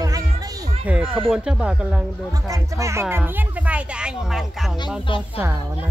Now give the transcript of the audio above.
แห่ขบวนเจ้าบ่าวกำลังเดินทางเข้ามา ฝั่งบ้านเจ้าสาวนะ